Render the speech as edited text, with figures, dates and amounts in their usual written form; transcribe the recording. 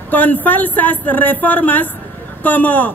Con falsas reformas como